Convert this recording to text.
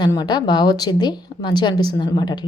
అనమాట. బాగా వచ్చింది, మంచిగా అనిపిస్తుంది అనమాట అట్లా.